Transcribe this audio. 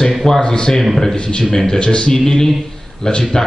Quasi sempre difficilmente accessibili. La città